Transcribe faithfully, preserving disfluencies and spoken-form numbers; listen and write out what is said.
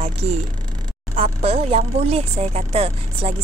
Lagi. Apa yang boleh saya kata selagi